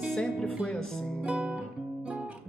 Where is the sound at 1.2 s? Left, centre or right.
Right.